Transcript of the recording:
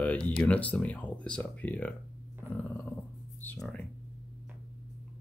units. Let me hold this up here. Oh, sorry.